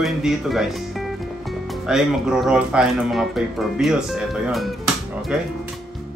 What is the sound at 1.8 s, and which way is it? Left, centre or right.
Speech, centre.